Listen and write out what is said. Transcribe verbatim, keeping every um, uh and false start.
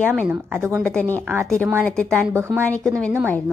അറിയാമെന്നും അതുകൊണ്ട് തന്നെ ആ തീരുമാനത്തെ താൻ ബഹുമാനിക്കുന്നുവെന്നുമായിരുന്നു.